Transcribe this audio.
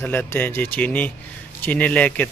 लेते हैं जी चीनी, चीनी लेके।